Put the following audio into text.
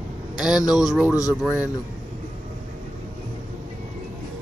And those rotors are brand new.